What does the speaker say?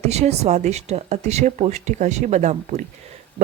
अतिशय स्वादिष्ट, अतिशय पौष्टिक अशी बदामपुरी.